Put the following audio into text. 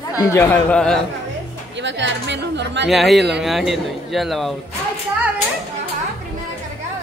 Ya va. Iba a quedar menos normal. Me agilo, ya la va a buscar. Ahí está, ¿ves? Ajá, primera cargada.